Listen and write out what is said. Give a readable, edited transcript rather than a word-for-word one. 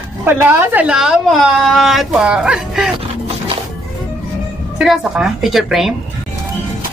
Wala, salamat. Wow. Seryoso ka? Picture frame?